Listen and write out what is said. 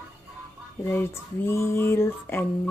Its wheels and.